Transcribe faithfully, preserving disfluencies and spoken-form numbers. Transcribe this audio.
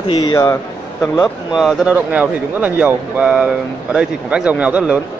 Thì tầng lớp dân lao động nghèo thì cũng rất là nhiều và ở đây thì khoảng cách giàu nghèo rất là lớn.